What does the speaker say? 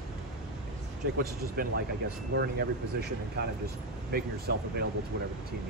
Jake, what's it just been like, I guess, learning every position and kind of just making yourself available to whatever the team